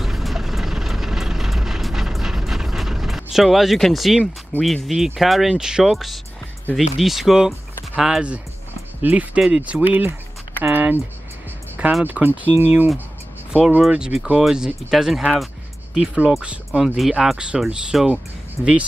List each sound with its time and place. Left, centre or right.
0.0 s vehicle: centre
4.6 s speech: centre; by 10.1 s right
10.6 s a sound: right
12.0 s speech: right
13.5 s speech: centre